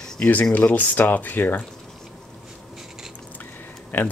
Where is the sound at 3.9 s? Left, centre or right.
Left.